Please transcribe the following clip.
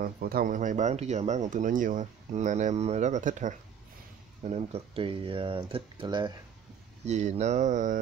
Phổ thông em hay bán, trước giờ em bán còn tương đối nhiều ha, nhưng mà anh em rất là thích ha, anh em cực kỳ thích cà lê vì nó.